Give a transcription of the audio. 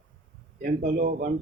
ఎంతలో వంట.